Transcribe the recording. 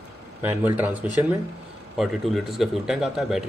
Manual transmission में 42 litres का fuel tank आता है। बैटरी।